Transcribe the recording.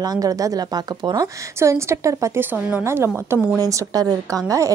அதில் பார்க்க போகிறோம். ஸோ இன்ஸ்ட்ரக்டர் பற்றி சொல்லணுன்னா அதில் மொத்தம் 3 இன்ஸ்ட்ரக்டர் இருக்காங்க.